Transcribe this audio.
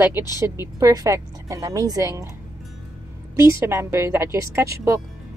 Like it should be perfect and amazing. Please remember that your sketchbook